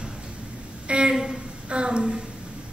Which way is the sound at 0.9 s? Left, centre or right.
Right.